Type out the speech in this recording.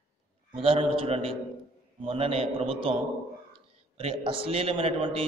ఉదాహరణకు చూడండి, మొన్ననే ప్రభుత్వం మరి అశ్లీలమైనటువంటి